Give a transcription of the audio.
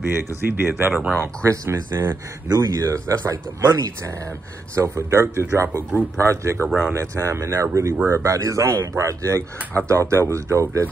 Big, because he did that around Christmas and New Year's. That's like the money time. So for Durk to drop a group project around that time and not really worry about his own project, I thought that was dope. That